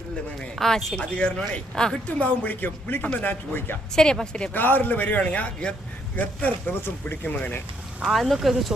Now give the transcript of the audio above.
ആ ശരി. അത് കാരണമാണേ കിട്ടുമ്പോ അവൻ വിളിക്കും, വിളിക്കുമ്പോ ഞാൻ ചോദിക്കാം. ശരിയപ്പാ, ശരിയപ്പാ. കാറിൽ വരികയാണെങ്കിൽ എത്ര ദിവസം പിടിക്കും മകനെ? ആ, എന്നൊക്കെ ഒന്ന്.